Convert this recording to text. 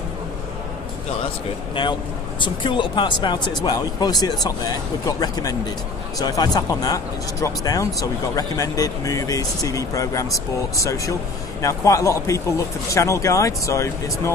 Oh, that's good. Now, some cool little parts about it as well. You can probably see at the top there, we've got recommended. So if I tap on that, it just drops down. So we've got recommended, movies, TV programs, sports, social. Now, quite a lot of people look for the channel guide, so it's